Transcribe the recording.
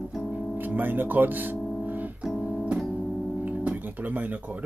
Minor chords. So you can put a minor chord.